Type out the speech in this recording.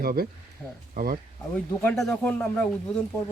হবে। হ্যাঁ। আবার আর ওই দোকানটা যখন আমরা উদ্বোধন পর্ব।